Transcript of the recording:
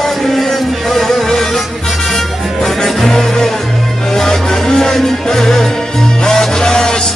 Que me lleve la corriente atrás.